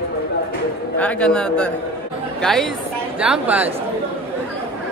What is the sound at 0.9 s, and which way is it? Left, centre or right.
A man's voice, centre.